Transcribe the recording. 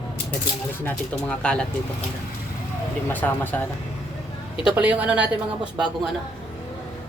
Wait lang, alisin natin itong mga kalat dito para hindi masama sa ano. Ito pala yung ano natin, mga boss, bagong ano.